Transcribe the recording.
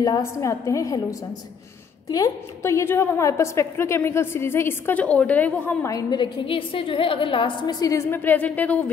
Last में आते हैं हेलोजन्स। क्लियर? तो ये जो हमारे पास स्पेक्ट्रोकेमिकल सीरीज है, इसका जो ऑर्डर है वो हम माइंड में रखेंगे। इससे जो है अगर लास्ट में सीरीज में प्रेजेंट है तो वो